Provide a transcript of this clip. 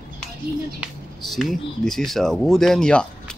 See, this is a wooden yacht.